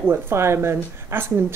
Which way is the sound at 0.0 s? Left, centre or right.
Right.